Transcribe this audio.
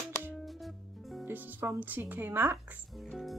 This is from TK Maxx.